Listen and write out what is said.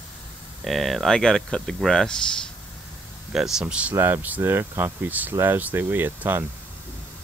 And I gotta cut the grass. Got some slabs there, concrete slabs. They weigh a ton.